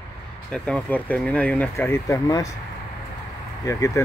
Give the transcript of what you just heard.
Ya estamos por terminar, hay unas cajitas más. Y aquí tenemos.